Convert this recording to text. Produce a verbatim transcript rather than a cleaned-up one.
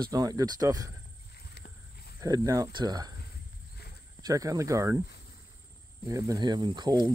All that good stuff. Heading out to check on the garden. We have been having cold.